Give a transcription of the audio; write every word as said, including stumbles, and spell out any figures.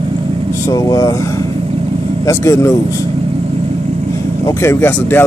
So uh, that's good news. Okay, we got some Dallas.